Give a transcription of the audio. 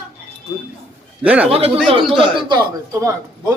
দে না। তোমাকে তুলতে হবে, তোমার।